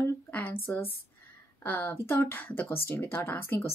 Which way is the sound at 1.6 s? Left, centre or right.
Left.